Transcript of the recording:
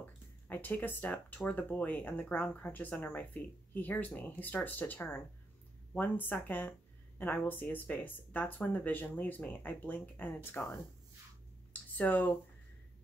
I take a step toward the boy and the ground crunches under my feet. He hears me. He starts to turn. 1 second and I will see his face. That's when the vision leaves me. I blink and it's gone. So